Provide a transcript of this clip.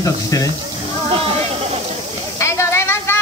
拶してね。ありがとうございました。